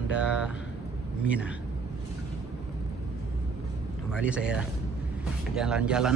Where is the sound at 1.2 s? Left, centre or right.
Centre.